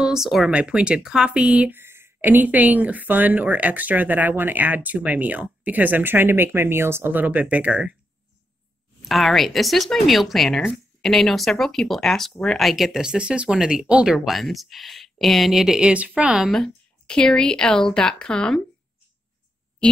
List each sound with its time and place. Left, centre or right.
0.0 s speech: centre
0.5 s speech: right
1.7 s a sound: right
2.2 s speech: right
7.2 s speech: right
9.0 s speech: centre; by 14.1 s right
14.1 s speech: centre
15.8 s speech: right
16.3 s speech: centre
17.0 s speech: centre